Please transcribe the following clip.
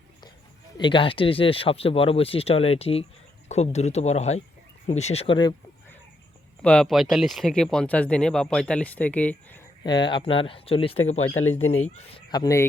এই ঘাসটির যে সবচেয়ে বড় বৈশিষ্ট্য হলো এটি খুব দ্রুত বড় হয়, বিশেষ করে 45 থেকে 50 দিনে বা 45 থেকে আপনার 40 থেকে 45 দিনেই আপনি এই।